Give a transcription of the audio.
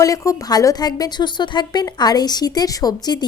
খুব ভালো থাকবেন, সুস্থ থাকবেন। আর এই শীতের সবজি।